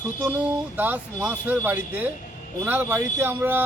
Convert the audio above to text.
সুতনু দাস মহাশয়ের বাড়িতে, ওনার বাড়িতে আমরা